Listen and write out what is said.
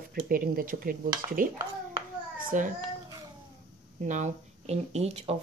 Preparing the chocolate balls today. So now in each of